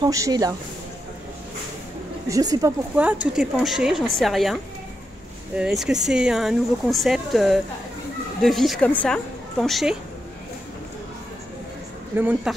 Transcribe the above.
Penché là. Je sais pas pourquoi, tout est penché, j'en sais rien. Est-ce que c'est un nouveau concept de vivre comme ça, penché? Le monde.